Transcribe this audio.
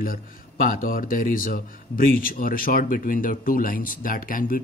Path, or there is a bridge or a short between the two lines that can be